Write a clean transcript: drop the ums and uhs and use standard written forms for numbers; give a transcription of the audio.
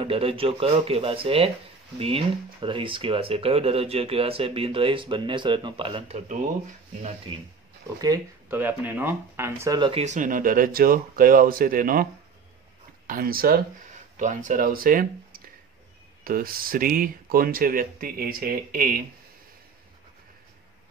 દરજ્જો કયો કહેવાશે? બિન રહીશ કહેવાશે. કયો દરજ્જો કહેવાશે? બિન રહીશ. બંને શરતનું પાલન થતું નથી. ઓકે, તો હવે આપણે એનો આન્સર લખીશું. એનો દરજ્જો કયો આવશે તેનો આન્સર? તો આન્સર આવશે, તો શ્રી કોણ છે વ્યક્તિ? એ છે એ.